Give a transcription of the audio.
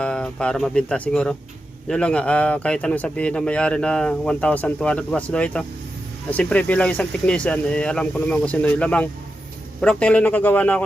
Para mabenta siguro. Yun lang, kahit anong sabihin na may-ari na 1,200 watts daw ito. Siyempre bilang isang technician, eh, alam ko naman kung sino yung lamang. Pero actually nakagawa na ako.